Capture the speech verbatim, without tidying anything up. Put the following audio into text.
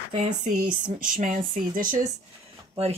fancy schmancy dishes. But